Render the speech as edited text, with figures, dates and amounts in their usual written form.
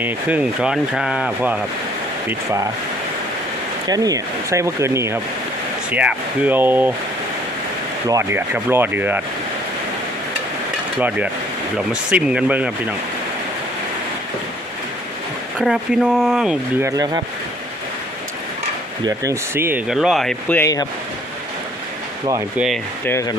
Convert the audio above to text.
ครึ่งช้อนชาพอครับ ปิดฝา แค่นี้ใส่บ่เกินนี้ครับ แซ่บคือเก่า รอเดือดครับ รอเดือด รอเดือด เรามาซิมกันเบิ่งครับพี่น้อง ครับพี่น้อง เดือดแล้วครับ เดือดจังซี่ก็รอให้เปื่อยครับ รอให้เปื่อย แต่คัน